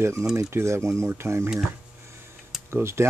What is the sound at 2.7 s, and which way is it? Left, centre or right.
Speech, right.